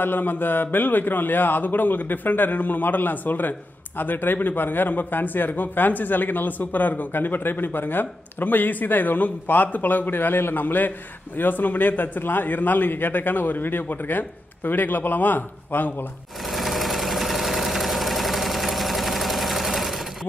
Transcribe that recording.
அதில் நம்ம அந்த பெல் வைக்கிறோம் இல்லையா, அது கூட உங்களுக்கு டிஃப்ரெண்ட்டாக 2-3 மாடல் நான் சொல்கிறேன். அதை ட்ரை பண்ணி பாருங்கள், ரொம்ப ஃபேன்சியாக இருக்கும். ஃபேன்சி சேலைக்கு நல்லா சூப்பராக இருக்கும். கண்டிப்பாக ட்ரை பண்ணி பாருங்கள். ரொம்ப ஈஸி தான். இது ஒன்றும் பார்த்து பழகக்கூடிய வேலையில் நம்மளே யோசனை பண்ணியே தச்சிடலாம். இருந்தாலும் நீங்கள் கேட்டதுக்கான ஒரு வீடியோ போட்டிருக்கேன். இப்போ வீடியோக்குள்ளே போகலாமா? வாங்க போகலாம்.